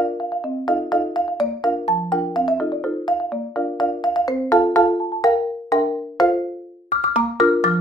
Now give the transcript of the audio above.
(no speech)